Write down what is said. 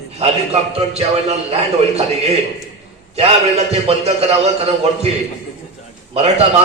Helicopter ज्या वेळेला land होईल, खाली येईल, त्यावेळेला ते बंद करावं, कारण वरती मराठा.